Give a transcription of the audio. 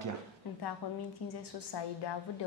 Nti acommittinze suicide, avudde.